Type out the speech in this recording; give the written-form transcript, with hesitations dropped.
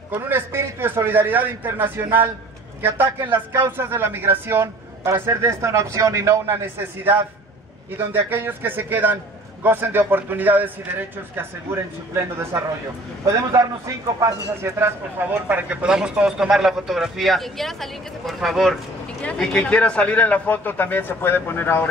Con un espíritu de solidaridad internacional que ataquen las causas de la migración para hacer de esta una opción y no una necesidad, y donde aquellos que se quedan gocen de oportunidades y derechos que aseguren su pleno desarrollo. Podemos darnos 5 pasos hacia atrás, por favor, para que podamos todos tomar la fotografía. Quien quiera salir, que se Por favor. Y quien quiera salir en la foto también se puede poner ahora.